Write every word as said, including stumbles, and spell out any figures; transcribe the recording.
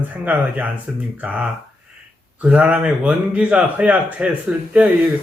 생각하지 않습니까? 그 사람의 원기가 허약했을 때 이